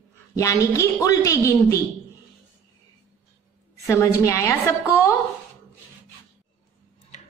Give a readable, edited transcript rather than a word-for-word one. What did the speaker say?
यानी कि उल्टी गिनती। समझ में आया सबको?